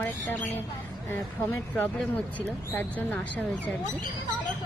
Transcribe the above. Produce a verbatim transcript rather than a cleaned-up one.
একটা মানে ফর্মের প্রবলেম হচ্ছিল, তার জন্য আসা হয়েছে আর কি।